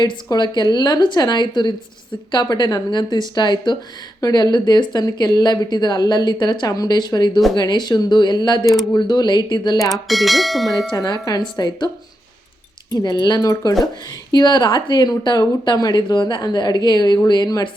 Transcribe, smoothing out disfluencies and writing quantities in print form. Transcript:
ಇಡ್ಸ್ಕೊಳಕ್ಕೆಲ್ಲನೂ ಚೆನ್ನಾಗಿತ್ತು ರೀ. ಸಿಕ್ಕಾಪಟ್ಟೆ ನನಗಂತೂ ಇಷ್ಟ ಆಯಿತು. ನೋಡಿ, ಅಲ್ಲೂ ದೇವಸ್ಥಾನಕ್ಕೆಲ್ಲ ಬಿಟ್ಟಿದ್ದಾರೆ. ಅಲ್ಲಲ್ಲಿ ಈ ಥರ ಚಾಮುಂಡೇಶ್ವರಿದು, ಗಣೇಶಂದು, ಎಲ್ಲ ದೇವ್ರುಗಳ್ದು ಲೈಟ್ ಇದರಲ್ಲೇ ಹಾಕ್ಬಿಟ್ಟಿದ್ರು. ತುಂಬಾ ಚೆನ್ನಾಗಿ ಕಾಣಿಸ್ತಾ ಇತ್ತು. ಇದೆಲ್ಲ ನೋಡಿಕೊಂಡು ಇವಾಗ ರಾತ್ರಿ ಏನು ಊಟ ಮಾಡಿದರು ಅಂದರೆ ಅಡುಗೆಗಳು ಏನು ಮಾಡಿಸಿ.